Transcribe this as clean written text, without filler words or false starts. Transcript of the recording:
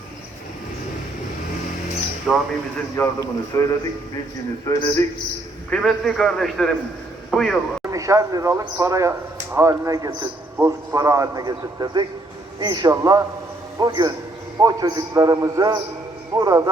Camimizin yardımını söyledik, bilgini söyledik. Kıymetli kardeşlerim, bu yıl 20'şer liralık para haline getir, bozuk para haline getirttirdik. İnşallah bugün o çocuklarımızı burada.